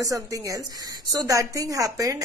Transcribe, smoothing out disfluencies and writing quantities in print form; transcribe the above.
Something else. So that thing happened.